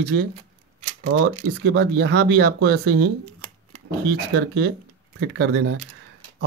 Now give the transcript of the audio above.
लीजिए। और इसके बाद यहाँ भी आपको ऐसे ही खींच करके फिट कर देना है।